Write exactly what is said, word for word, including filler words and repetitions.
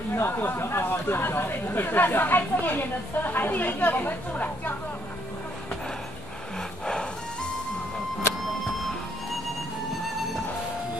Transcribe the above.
一号吊桥，二号吊桥，开这么远的车，还第一个我们住了，叫做。